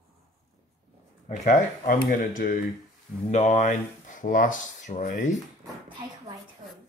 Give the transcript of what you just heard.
Okay, I'm going to do 9 plus 3. Take away 2.